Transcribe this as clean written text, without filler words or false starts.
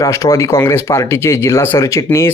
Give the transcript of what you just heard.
राष्ट्रवादी काँग्रेस पार्टीचे जिल्हा सरचिटणीस.